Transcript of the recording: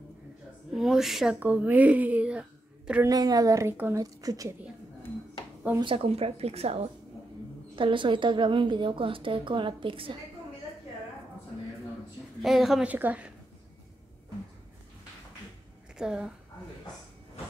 Mucha comida. Pero no hay nada rico, no hay chuchería. Vamos a comprar pizza hoy. Tal vez ahorita grabe un video cuando esté con la pizza. Déjame checar. Está.